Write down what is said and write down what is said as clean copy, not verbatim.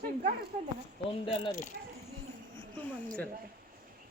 ओम देणार.